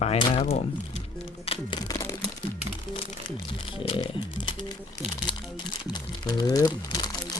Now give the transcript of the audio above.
ไปนะครับผม โอเค ปึ๊บ